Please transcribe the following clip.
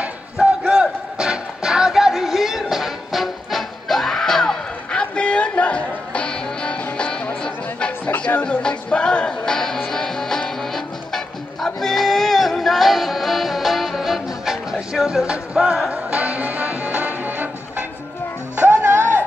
So good, I got you. Wow, I feel nice. The sugar is fine. I feel nice. The sugar is fine. So nice.